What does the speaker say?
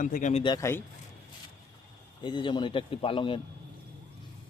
থেকে আমি দেখাই, এই যে যেমন এটা একটি পালংয়ের।